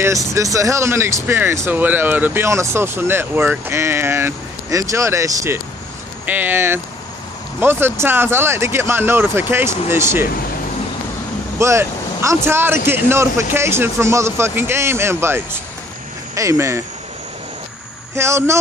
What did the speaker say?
It's a hell of an experience or whatever to be on a social network and enjoy that shit. And most of the times I like to get my notifications and shit. But I'm tired of getting notifications from motherfucking game invites. Hey man. Hell no.